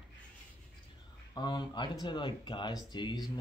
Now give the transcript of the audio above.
I can say like guys do use.